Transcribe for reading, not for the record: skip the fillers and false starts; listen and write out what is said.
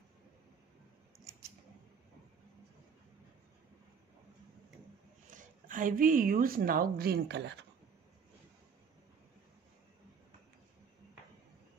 I will use now green color.